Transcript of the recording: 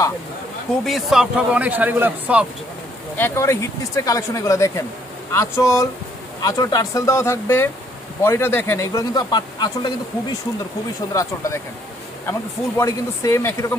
খুবই সফট হবে, অনেক শাড়িগুলো সফট, একেবারে হিট লিস্টের কালেকশন এগুলো দেখেন। আঁচল আঁচল টার্সেল দেওয়া থাকবে। বডিটা দেখেন, এগুলো কিন্তু আঁচলটা কিন্তু খুবই সুন্দর, খুবই সুন্দর আঁচলটা দেখেন। এমনকি ফুল বডি কিন্তু সেম একই রকম।